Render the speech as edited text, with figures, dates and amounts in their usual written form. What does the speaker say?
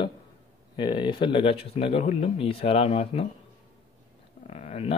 የፈለጋችሁት ነገር ሁሉም ይሰራል ማለት ነው። እና